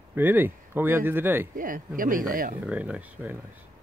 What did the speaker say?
Really? What we had the other day? Yeah, yummy they are. Yeah, very nice, very nice.